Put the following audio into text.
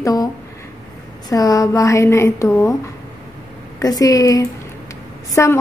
Sa bahay na ito. Kasi some